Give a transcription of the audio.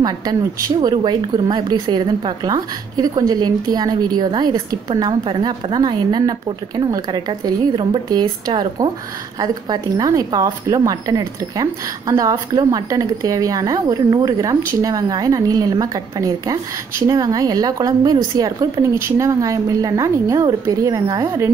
Mutton வச்சு ஒரு white kurma எப்படி செய்கிறதுன்னு பார்க்கலாம். இது கொஞ்சம் லென்த்தியான வீடியோ தான், இதை ஸ்கிப் பண்ணாமல் பாருங்கள். அப்போ தான் நான் என்னென்ன போட்டிருக்கேன்னு உங்களுக்கு கரெக்டாக தெரியும். இது ரொம்ப டேஸ்ட்டாக இருக்கும். அதுக்கு பார்த்தீங்கன்னா நான் இப்போ 1/2 கிலோ மட்டன் எடுத்திருக்கேன். அந்த 1/2 கிலோ மட்டனுக்கு தேவையான ஒரு 100 கிராம் சின்ன வெங்காயம் நான் நீள நீளமாக கட் பண்ணியிருக்கேன். சின்ன வெங்காயம் எல்லா குழம்புமே ருசியாக இருக்கும். இப்போ நீங்கள் சின்ன வெங்காயம் இல்லைன்னா நீங்கள் ஒரு பெரிய வெங்காயம்